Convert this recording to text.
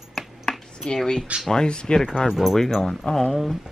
Scary. Why are you scared of cardboard? Where you going? Oh.